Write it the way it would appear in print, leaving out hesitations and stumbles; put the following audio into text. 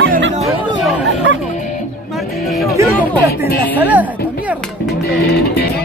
Mierda, boludo. ¿Qué lo compraste en la salada esta mierda?